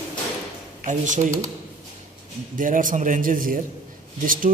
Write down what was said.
I will show you. There are some ranges here. These two